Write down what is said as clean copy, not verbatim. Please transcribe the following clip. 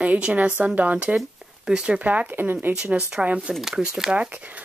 HNS Undaunted booster pack and an HNS Triumphant booster pack.